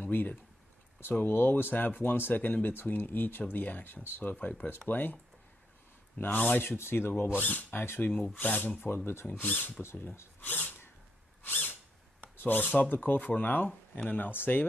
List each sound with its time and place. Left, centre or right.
0.0 s speech: left
1.2 s speech: left
4.2 s speech: left
6.1 s speech: left
6.6 s speech: left
7.8 s speech: left
8.1 s speech: left
8.8 s speech: left
9.3 s speech: left
9.8 s speech: left
11.4 s a sound: left
12.4 s speech: left